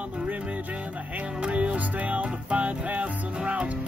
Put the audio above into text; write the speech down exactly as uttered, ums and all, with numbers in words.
The rimage and the handrails, stay on defined paths and routes.